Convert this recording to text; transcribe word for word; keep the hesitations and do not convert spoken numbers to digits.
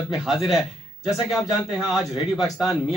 में हाजिर है। जैसा कि आप जानते हैं, आज रेडियो पाकिस्तान।